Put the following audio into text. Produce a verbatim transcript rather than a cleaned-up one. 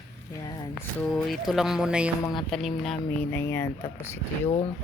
Ayan. So, ito lang muna yung mga tanim namin. Ayan. Tapos ito yung